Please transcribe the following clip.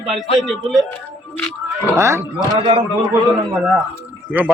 ఆ? కోల్పోతున్నాం కదా. ఇగో.